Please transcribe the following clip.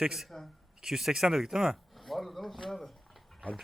280 dedik değil mi? Vardı değil mi Sinan abi? Abi.